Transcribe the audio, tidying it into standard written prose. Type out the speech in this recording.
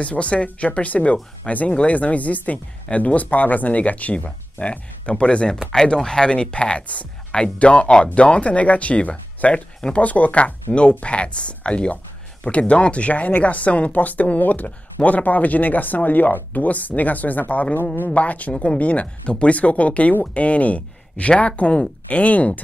Se você já percebeu, mas em inglês não existem duas palavras na negativa, né? Então, por exemplo, I don't have any pets. I don't, ó, don't é negativa, certo? Eu não posso colocar no pets ali, ó. Porque don't já é negação, não posso ter uma outra palavra de negação ali, ó. Duas negações na palavra não bate, não combina. Então, por isso que eu coloquei o any. Já com ain't,